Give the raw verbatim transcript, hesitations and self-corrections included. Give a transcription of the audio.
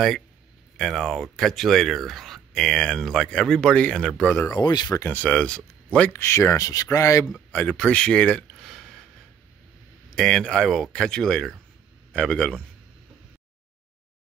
Night, and I'll catch you later. And like everybody and their brother always freaking says, like, share, and subscribe. I'd appreciate it. And I will catch you later. Have a good one.